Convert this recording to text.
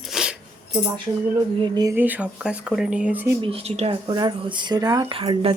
তো বাসনগুলো ধুয়ে নিয়েছি, সব কাজ করে নিয়েছি। বৃষ্টিটা এখন আর হচ্ছে না, ঠান্ডা।